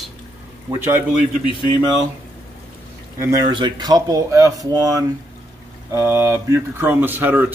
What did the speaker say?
Which I believe to be female. And there's a couple F1 Buccochromis